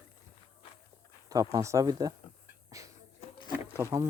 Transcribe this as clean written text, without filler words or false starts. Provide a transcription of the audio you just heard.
Tapansa bir də. Tapan.